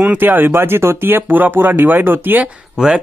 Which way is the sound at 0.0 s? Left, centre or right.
Right.